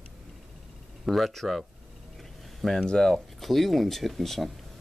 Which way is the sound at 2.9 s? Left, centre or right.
Left.